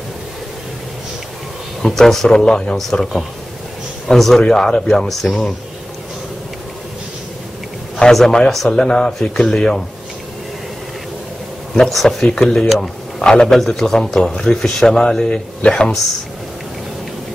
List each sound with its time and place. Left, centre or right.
1.8 s speech: centre
2.2 s speech: centre
4.4 s a man's voice: centre
4.9 s speech: centre
8.0 s a man's voice: left
11.9 s speech: centre
12.6 s speech: centre
13.2 s a man's voice: centre